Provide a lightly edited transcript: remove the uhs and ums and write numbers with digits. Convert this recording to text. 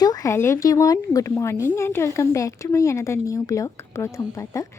তো hello everyone, good morning and welcome back to my another new blog, প্রথম পাতা।